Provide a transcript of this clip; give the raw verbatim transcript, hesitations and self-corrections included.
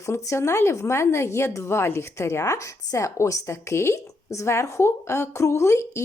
В функціоналі в мене є два ліхтаря. Це ось такий зверху круглий.